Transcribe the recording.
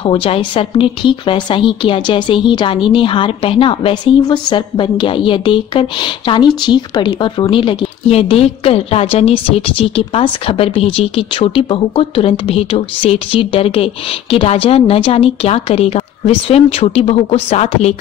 हो जाए। सर्प ने ठीक वैसा ही किया। जैसे ही रानी ने हार पहना वैसे ही वो सर्प बन गया। यह देखकर रानी चीख पड़ी और रोने लगी। यह देखकर राजा ने सेठ जी के पास खबर भेजी कि छोटी बहू को तुरंत भेजो। सेठ जी डर गए कि राजा न जाने क्या करेगा। वे स्वयं छोटी बहू को साथ लेकर।